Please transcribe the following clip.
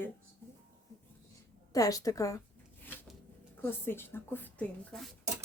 Теж така класична кофтинка.